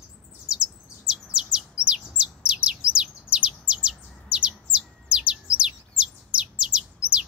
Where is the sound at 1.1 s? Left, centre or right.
Centre.